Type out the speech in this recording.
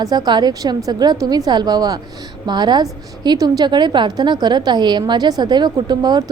माझा कार्यक्षम सगळा तुम्ही चालवावा. महाराज, ही तुमच्याकडे प्रार्थना करत आहे. माझ्या सदैव कुटुंबावर.